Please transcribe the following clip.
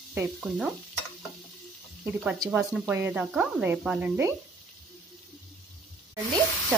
వేపుకుందాం. ఇది పచ్చివాసన పోయేదాకా వేపాలండి. అండి.